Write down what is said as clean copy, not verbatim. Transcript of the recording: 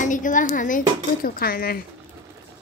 के बाद हमें इसको सुखाना है।